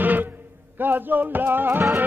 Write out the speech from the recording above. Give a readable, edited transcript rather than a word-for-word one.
Cayó la